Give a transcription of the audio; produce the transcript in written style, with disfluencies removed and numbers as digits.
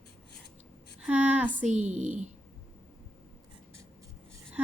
54